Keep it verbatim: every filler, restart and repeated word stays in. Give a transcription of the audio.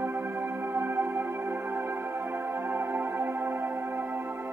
(no speech)